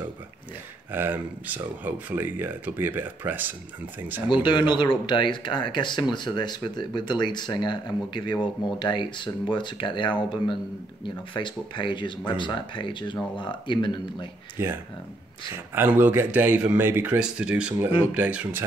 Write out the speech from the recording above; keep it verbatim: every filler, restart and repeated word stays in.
Yeah. Um, so hopefully uh, it'll be a bit of press and, and things. And we'll do another update, I guess similar to this, with the, with the lead singer, and we'll give you all more dates and where to get the album and, you know, Facebook pages and website mm. pages and all that imminently. Yeah. Um, so. And we'll get Dave and maybe Chris to do some little mm. updates from time.